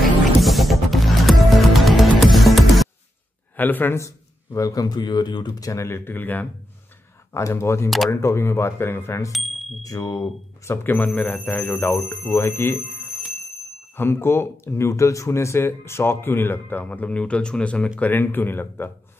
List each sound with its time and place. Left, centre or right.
0.0 s music: centre
3.5 s speech: left
4.0 s speech: left
7.3 s speech: left
9.3 s bicycle bell: centre
9.8 s speech: left
10.7 s speech: left
13.9 s speech: left; by 17.8 s centre
17.9 s speech: left